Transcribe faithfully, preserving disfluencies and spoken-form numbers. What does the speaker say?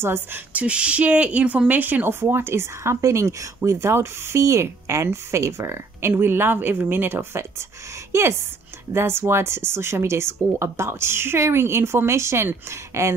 Us to share information of what is happening without fear and favor. And we love every minute of it. Yes, that's what social media is all about, sharing information. And.